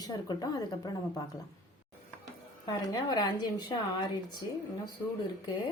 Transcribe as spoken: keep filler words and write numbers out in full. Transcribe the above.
நிமிஷம் இருக்கட்டும், அதுக்கப்புறம் நம்ம பார்க்கலாம். பாருங்கள், ஒரு அஞ்சு நிமிஷம் ஆறிடுச்சு, இன்னும் சூடு இருக்குது.